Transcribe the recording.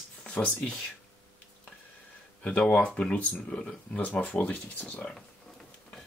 Was ich dauerhaft benutzen würde, um das mal vorsichtig zu sagen.